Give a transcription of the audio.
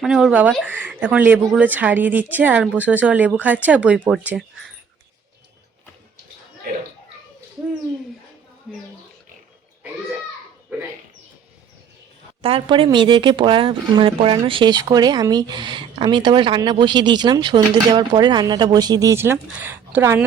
মানে ওর বাবা এখন লেবুগুলো ছাড়িয়ে দিচ্ছে, আর বসে বসে ও লেবু খাচ্ছে আর বই পড়ছে। তারপরে মেয়েদেরকে পড়ানো শেষ করে আমি তারপর রান্না বসিয়ে দিয়েছিলাম। সন্ধে দেওয়ার পরে রান্নাটা বসিয়ে দিয়েছিলাম। তো রান্না।